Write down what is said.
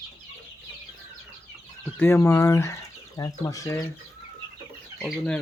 গোটেই আমার এক মাসে ওজনের।